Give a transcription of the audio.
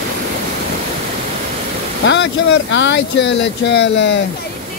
Vamos, Chele. Ay, Chele, Chele.